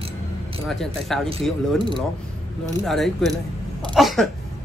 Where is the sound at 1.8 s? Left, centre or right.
Centre.